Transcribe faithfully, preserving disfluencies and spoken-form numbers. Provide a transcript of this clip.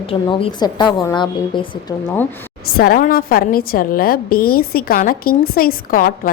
இருந்தோம். வீடு செட் ஆகும்ல அப்படின்னு பேசிகிட்டு இருந்தோம். சரவணா ஃபர்னிச்சரில் பேசிக்கான கிங் சைஸ் காட்.